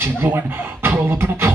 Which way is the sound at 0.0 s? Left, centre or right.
Right.